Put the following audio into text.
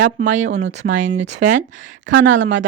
Yapmayı unutmayın lütfen. Kanalıma da